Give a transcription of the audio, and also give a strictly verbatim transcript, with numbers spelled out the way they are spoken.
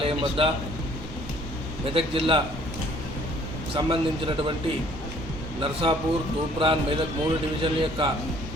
వద్ద మెదక్ జిల్లా సంబంధించినటువంటి నర్సాపూర్, తూప్రాన్, మెదక్ మూడు డివిజన్ల యొక్క.